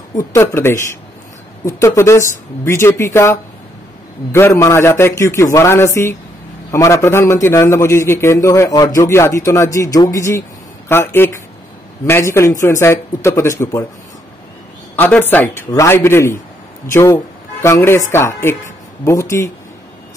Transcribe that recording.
Uttar Pradesh BJP का गढ़ माना जाता है, क्योंकि वाराणसी हमारा प्रधानमंत्री नरेंद्र मोदी जी के केंद्र है और योगी आदित्यनाथ जी, जोगी जी का एक मैजिकल इन्फ्लुएंस है उत्तर प्रदेश के ऊपर। अदर साइड रायबरेली, जो कांग्रेस का एक बहुत ही